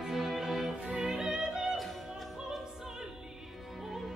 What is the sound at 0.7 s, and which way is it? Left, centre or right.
Music, right.